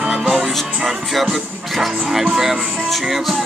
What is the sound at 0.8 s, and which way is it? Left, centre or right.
Music, centre.